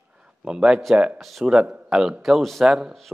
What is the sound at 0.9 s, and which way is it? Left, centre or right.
A man's voice, centre.